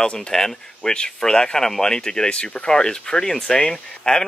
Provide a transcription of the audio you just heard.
2010, which for that kind of money to get a supercar is pretty insane. I haven't